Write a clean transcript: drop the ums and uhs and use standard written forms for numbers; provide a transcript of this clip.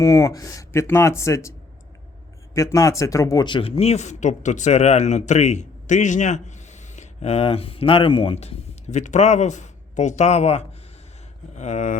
15 робочих днів, тобто це реально 3 тижні на ремонт. Відправив Полтава.